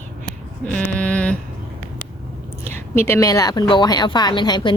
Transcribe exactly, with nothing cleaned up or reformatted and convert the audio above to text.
อืม มีแต่แม่ละเพิ่นบอกว่าให้เอาฝ้าแม่นให้เพิ่น.